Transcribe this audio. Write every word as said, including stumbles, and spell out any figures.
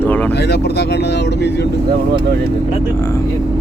അതിനപ്പുറത്താ കാണുന്നത് അവിടെ മ്യൂസിയം ഉണ്ട്. നമ്മൾ വന്ന വഴി.